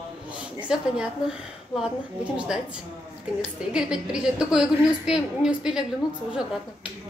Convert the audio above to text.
Все понятно. Ладно, будем ждать. Наконец-то Игорь опять приезжает. Такой, я говорю, не успели оглянуться, уже обратно.